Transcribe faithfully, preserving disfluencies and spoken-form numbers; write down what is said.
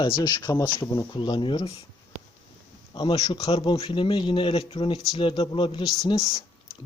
Sadece ışık amaçlı bunu kullanıyoruz. Ama şu karbon filmi yine elektronikçilerde bulabilirsiniz.